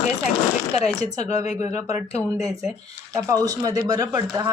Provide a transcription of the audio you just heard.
सॅग्रिगेट करायचे, सगळं वेगवेगळं परत ठेवून द्यायचं आहे. त्या पाऊचमध्ये बरं पडतं. हा.